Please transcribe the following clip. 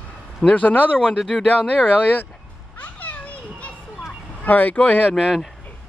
And there's another one to do down there, Elliot. I'm gonna leave this one. All right, go ahead, man.